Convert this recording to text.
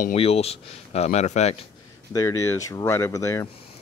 On wheels. Matter of fact, there it is right over there.